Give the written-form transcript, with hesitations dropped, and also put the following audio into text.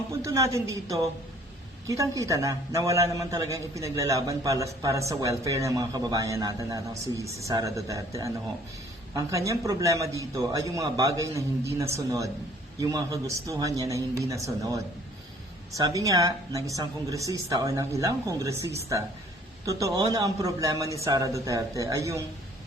Ang punto natin dito, kitang-kita na na wala naman talagang ipinaglalaban para sa welfare ng mga kababayan natin na si Sara Duterte. Ano ho? Ang kanyang problema dito ay yung mga bagay na hindi nasunod, yung mga kagustuhan niya na hindi nasunod. Sabi nga ng isang kongresista o ng ilang kongresista, totoo na ang problema ni Sara Duterte ay yung